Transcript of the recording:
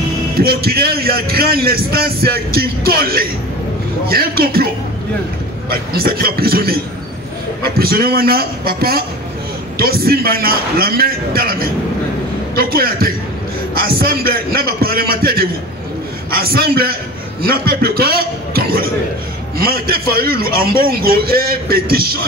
Procureur ya grande instance ya Kinkole, ya un complot. Bamisaki baprisonnier, baprisonnier wana, papa, tosimbana la main dans la main, tokoya te. Ensemble na baparlementaire debout, ensemble na peuple congolais. Martin Fayulu, Ambongo et Petit.